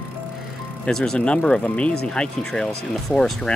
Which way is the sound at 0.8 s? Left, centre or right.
Centre.